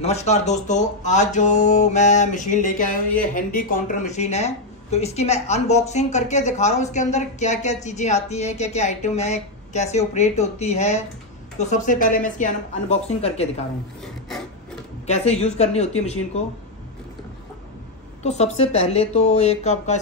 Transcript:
नमस्कार दोस्तों, आज जो मैं मशीन लेके आया हूँ ये handy counter machine है। तो इसकी मैं अनबॉक्सिंग करके दिखा रहा हूँ, इसके अंदर क्या क्या चीज़ें आती हैं, क्या क्या आइटम है, कैसे ऑपरेट होती है। तो सबसे पहले मैं इसकी अनबॉक्सिंग करके दिखा रहा हूँ कैसे यूज़ करनी होती है मशीन को। तो सबसे पहले तो एक आपका